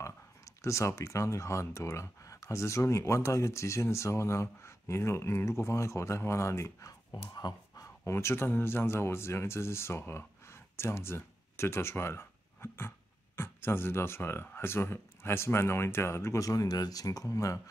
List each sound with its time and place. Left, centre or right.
0.7 s speech: left
7.3 s a sound: left
8.0 s speech: left